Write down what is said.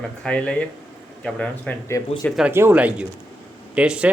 ખાઈ લઈએ કે આપણે હંસભાઈને તે પૂછીએ ખરા, કેવું લાગ્યું? ટેસ્ટ છે?